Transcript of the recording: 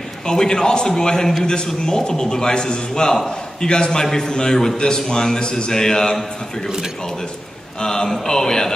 But we can also go ahead and do this with multiple devices as well. You guys might be familiar with this one. This is a, I forget what they call this. Oh yeah, the